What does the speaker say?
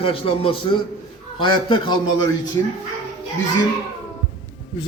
Karşılanması, hayatta kalmaları için bizim.